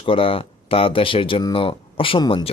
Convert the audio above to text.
করা তা দেশের জন্য অসম্মানজনক।